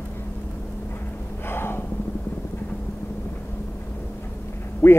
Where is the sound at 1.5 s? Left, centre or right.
Left.